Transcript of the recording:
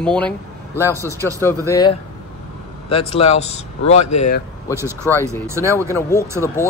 Morning, Laos is just over there. That's Laos right there, which is crazy. So now we're going to walk to the border.